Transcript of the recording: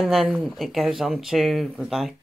And then it goes on to like